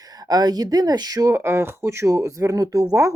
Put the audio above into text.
Єдине, що хочу звернути увагу.